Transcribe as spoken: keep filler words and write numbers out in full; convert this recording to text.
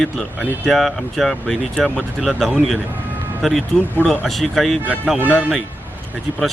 घेतलं आणि त्या आमच्या बहिणीच्या मदतीला धावून गेले. तर इथून पुढं अशी काही घटना होणार नाही याची प्रश.